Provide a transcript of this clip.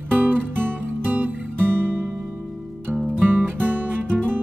(no speech)